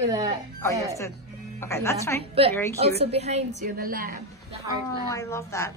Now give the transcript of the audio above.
Oh, you have to. Okay, that's fine. But very cute. Also behind you, the lamp, the heart lamp. I love that.